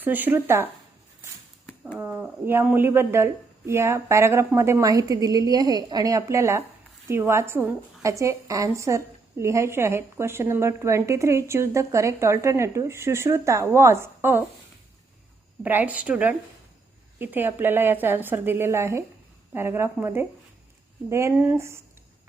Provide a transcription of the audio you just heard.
सुश्रुता या मुलीबद्दल या पॅराग्राफमध्ये माहिती दिलेली आहे आणि आपल्याला ती वाचून याचे ॲन्सर लिहायचे आहेत. Question number 23, choose the correct alternative. Sushruta was a bright student. इथे आपल्याला याचा आन्सर दिलेला आहे पॅराग्राफमध्ये. Then.